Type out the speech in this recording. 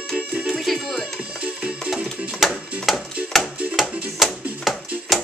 We should glue it.